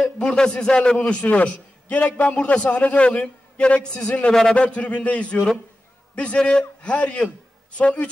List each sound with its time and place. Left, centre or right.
0.0 s speech: centre
0.9 s a man's voice: left
4.3 s a man's voice: centre
4.6 s a man's voice: centre